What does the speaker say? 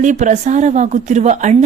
ಪ್ರಸಾರವಾಗುತ್ತಿರುವ ಅಣ್ಣ.